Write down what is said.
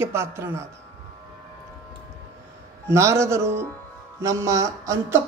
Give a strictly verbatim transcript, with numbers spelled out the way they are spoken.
ಪಾತ್ರನಾದ. ನಾರದರು ನಮ್ಮ ಅಂತಃ.